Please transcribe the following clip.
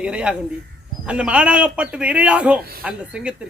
இரையாகும். அந்த மானாகப்பட்டது இரையாகும். அந்த சிங்கத்திற்கு.